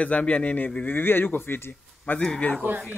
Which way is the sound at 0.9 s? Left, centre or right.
Left.